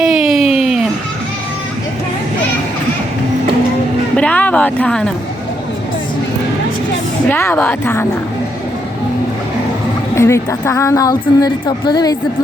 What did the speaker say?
Bravo Atahan'a. Bravo Atahan'a. Evet, Atahan altınları topladı ve zıpladı.